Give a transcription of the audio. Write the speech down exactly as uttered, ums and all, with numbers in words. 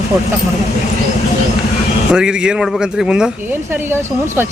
Photo ತಗೊಂಡು. ಅಂದ್ರೆ ಇದಕ್ಕೆ ಏನು ಮಾಡ್ಬೇಕಂತ್ರಿ ಮುಂದೆ? ಏನು ಸರ್, ಈಗ ಸುಮ್ಮನೆ ಸ್ವಚ್ಛ.